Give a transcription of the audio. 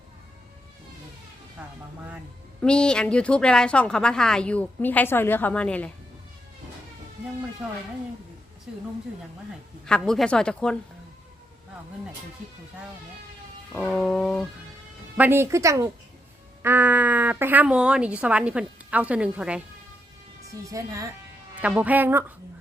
ค่ามานี่ มีอัน YouTube หลายๆช่องเขามาถ่ายอยู่ มีไผซอยเหลือเขามาเนี่ยแหละ ยังบ่ได้ช่วยนะ ยังซื้อนมซื้อหยังมาให้กิน หากบ่มีไผซอยจักคน มาเอาเงินให้ผู้ชิบผู้เช้าเนี่ย โอ้ บัดนี้คือจั่งไปหาหมอนี่อยู่สวรรค์นี่เพิ่นเอาเทื่อหนึ่งเท่าใด 450,000 ก็บ่แพงเนาะ